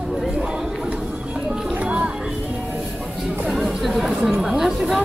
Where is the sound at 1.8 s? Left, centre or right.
Right.